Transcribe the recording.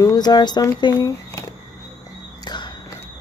Or something.